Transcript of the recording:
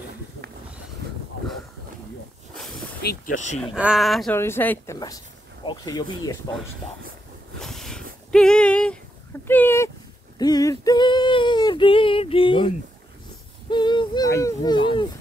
Pitkä siinä. Se oli seitsemäs. Onko se jo 15? Di, di, di, di, di, di. Ai punainen.